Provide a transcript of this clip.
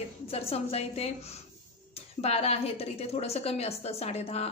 जर समजा इथे 12 आहे तर इथे थोडंसं कमी असतं, 10.5.